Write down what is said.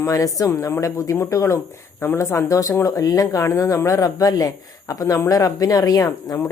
മനസ്സും നമ്മുടെ ബുദ്ധിമുട്ടുകളും നമ്മുടെ സന്തോഷങ്ങളും എല്ലാം കാണുന്നത് നമ്മളെ റബ്ബല്ലേ. അപ്പം നമ്മളെ റബ്ബിനറിയാം. നമ്മുടെ